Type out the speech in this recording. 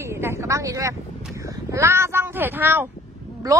Đây các bác nhìn cho em. La răng thể thao. Lốp.